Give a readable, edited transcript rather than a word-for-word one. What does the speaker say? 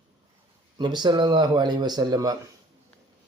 നബി സല്ലല്ലാഹു അലൈഹി വസല്ലമ.